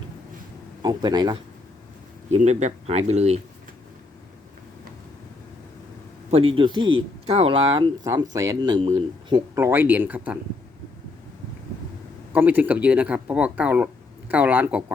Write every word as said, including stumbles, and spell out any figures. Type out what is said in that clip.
เอาไปไหนล่ะ เห็นแวบๆหายไปเลย ผลิตอยู่ที่เก้าล้านสามแสนหนึ่งหมื่นหกร้อยเหรียญครับท่าน ก็ไม่ถึงกับเยอะนะครับ เพราะว่าเก้า เก้าล้านกว่า